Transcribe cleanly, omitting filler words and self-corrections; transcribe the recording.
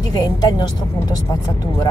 Diventa il nostro punto spazzatura.